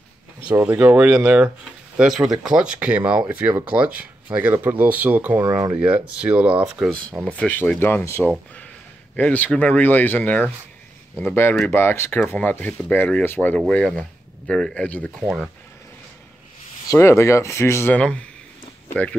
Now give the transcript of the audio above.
So they go right in there. That's where the clutch came out, if you have a clutch. I got to put a little silicone around it yet, seal it off because I'm officially done. So yeah, I just screwed my relays in there in the battery box. Careful not to hit the battery, that's why they're way on the very edge of the corner. So yeah, they got fuses in them. Factory.